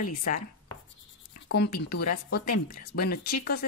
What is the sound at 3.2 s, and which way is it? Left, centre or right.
Speech, left.